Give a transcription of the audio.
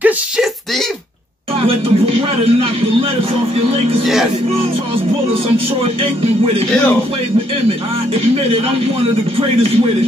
Good shit, Steve. Let the Beretta knock the letters off your Lakers. Yes. With it. Toss bullets, I'm Troy Aikman with it. Ew. When he played with Emmett, admit it, I'm one of the greatest with it.